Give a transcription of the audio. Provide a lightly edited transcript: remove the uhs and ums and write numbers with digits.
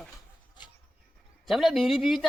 ચમને બીડી PV.